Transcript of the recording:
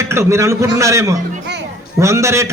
మీరు అనుకుంటున్నారేమో, 100 రెట్లు.